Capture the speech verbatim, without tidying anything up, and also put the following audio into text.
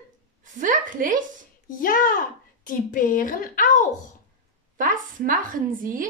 Wirklich? Ja, die Bären auch. Was machen sie?